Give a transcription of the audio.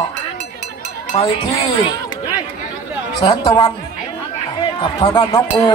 ไปที่ แสงตะวัน กับทางด้านน้องโอ